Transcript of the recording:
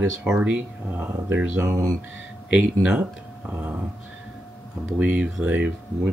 Is hardy. They're zone 8 and up. I believe they've went